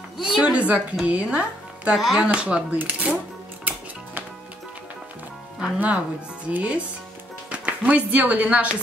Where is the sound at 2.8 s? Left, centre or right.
Right.